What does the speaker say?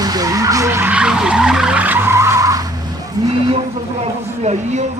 이기용, 이기용, 이용 선수가 앞섰습니다. 이용.